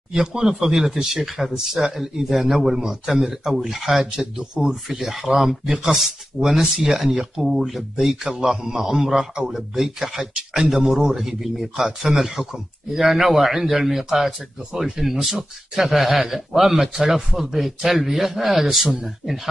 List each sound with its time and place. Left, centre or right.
0.1 s speech: centre
10.3 s speech: centre
10.7 s speech: centre